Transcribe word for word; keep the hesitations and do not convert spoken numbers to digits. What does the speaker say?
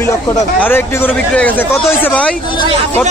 লক্ষ টাকা। আরো একটি গরু বিক্রি হয়ে গেছে। কত হয়েছে ভাই? কত?